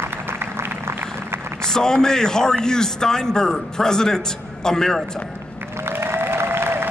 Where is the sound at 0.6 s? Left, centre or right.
Right.